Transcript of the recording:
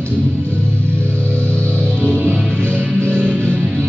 (no speech)